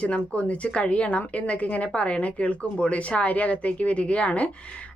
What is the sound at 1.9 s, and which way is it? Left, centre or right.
Speech, left.